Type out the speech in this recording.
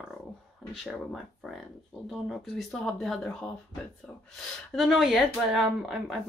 And share with my friends. Well, don't know, because we still have the other half of it, so I don't know yet, but I'm